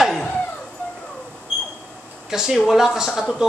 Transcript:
Kasi wala ka sa katotohanan.